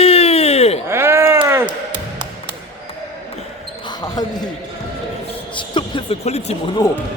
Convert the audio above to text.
아니 시도 패스 퀄리티 뭐노?